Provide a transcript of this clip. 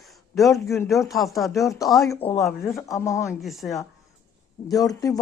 4 gün, 4 hafta, 4 ay olabilir ama hangisi ya? Dörtlü.